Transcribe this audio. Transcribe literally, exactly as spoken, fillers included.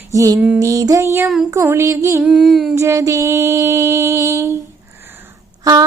என் இதயம் குளிர்கின்றதே.